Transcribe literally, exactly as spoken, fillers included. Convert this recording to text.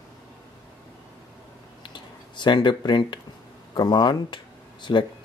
Send a print command, select.